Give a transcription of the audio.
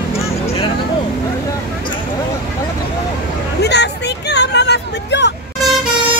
Minta stiker sama Mas Bejo.